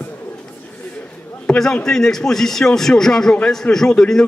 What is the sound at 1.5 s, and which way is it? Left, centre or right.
A man's voice, centre.